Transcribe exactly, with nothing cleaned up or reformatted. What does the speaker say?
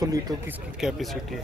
Litre की इसकी capacity है।